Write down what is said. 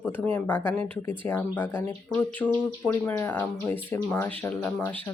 প্রথমে আমি বাগানে ঢুকেছি। আম বাগানে প্রচুর পরিমাণে আম হয়েছে, মাশাআল্লাহ মাশাআল্লাহ।